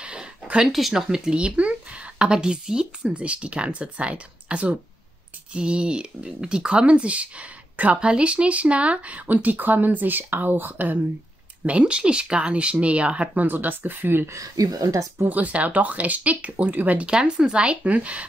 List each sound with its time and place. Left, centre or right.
0.0 s a sound: right
0.7 s speech: centre; by 11.0 s right
11.6 s speech: right
13.5 s speech: right
14.9 s speech: right
15.2 s speech: right
17.0 s speech: centre